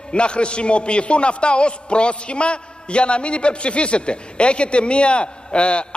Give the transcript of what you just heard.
Να χρησιμοποιηθούν αυτά ως πρόσχημα για να μην υπερψηφίσετε. Έχετε μία